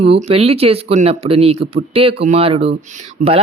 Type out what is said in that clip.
పెళ్లి చేసుకున్నప్పుడు నీకు పుట్టే కుమారుడు బల.